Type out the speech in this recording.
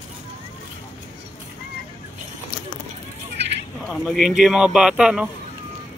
Mag-enjoy yung mga bata, no?